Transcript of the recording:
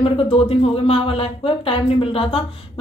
मेरे को 2 दिन हो गए मावा लाए हुए, टाइम नहीं मिल रहा था।